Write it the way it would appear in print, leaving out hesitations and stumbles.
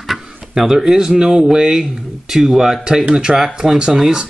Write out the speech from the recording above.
Now there is no way to tighten the track links on these.